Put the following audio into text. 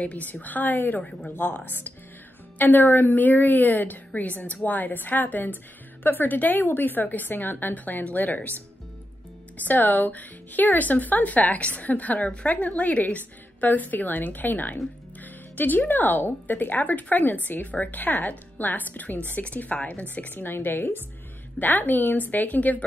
Babies who hide or who are lost. And there are a myriad reasons why this happens, but for today we'll be focusing on unplanned litters. So here are some fun facts about our pregnant ladies, both feline and canine. Did you know that the average pregnancy for a cat lasts between 65 and 69 days? That means they can give